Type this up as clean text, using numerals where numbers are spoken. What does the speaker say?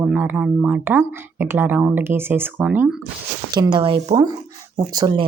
అనమాట. ఇట్లా రౌండ్ గీసేసుకొని కింద వైపు ఉక్సులు.